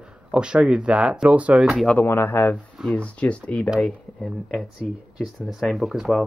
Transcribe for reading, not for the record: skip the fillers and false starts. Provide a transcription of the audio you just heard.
I'll show you that. But also the other one I have is just eBay and Etsy, just in the same book as well.